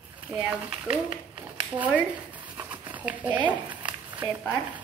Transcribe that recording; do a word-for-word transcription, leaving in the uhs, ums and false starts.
We have to fold a paper.